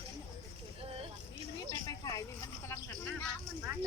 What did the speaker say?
นี่ไปถ่ายนี่มันกำลังหันหน้ามา